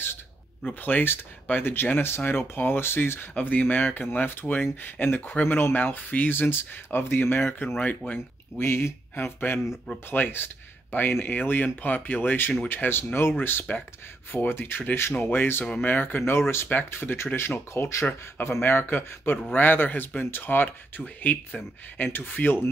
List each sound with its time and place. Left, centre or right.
0.7 s speech: left
8.5 s speech: left
16.3 s speech: left